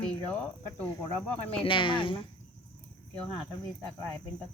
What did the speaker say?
ปีแล้วประตูของเราบอกให้แม่เข้ามานะ เที่ยวหาทวีศักดิ์หลายเป็นประ